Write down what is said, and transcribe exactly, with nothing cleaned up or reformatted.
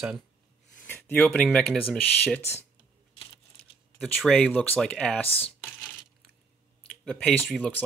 ten. The opening mechanism is shit. The tray looks like ass. The pastry looks